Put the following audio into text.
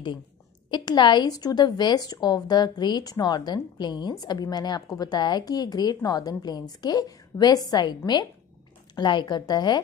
It lies to the west of the Great Northern Plains. अभी मैंने आपको बताया कि ये great northern plains के वेस्ट साइड में लाई करता है।